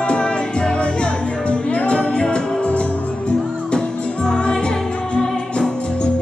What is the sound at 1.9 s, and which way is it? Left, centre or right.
Music, left.